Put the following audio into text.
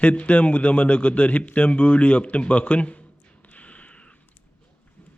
Hepten bu zamana kadar hepten böyle yaptım. Bakın.